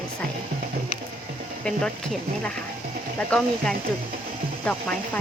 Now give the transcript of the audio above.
ใส เป็นรถเข็นนี่แหละค่ะ แล้วก็มีการจุด ดอกไม้ไฟ